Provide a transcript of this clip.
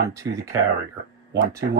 To the carrier. 121.